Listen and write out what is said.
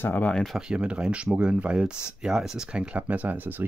Aber einfach hier mit reinschmuggeln, weil es, ja, es ist kein Klappmesser, es ist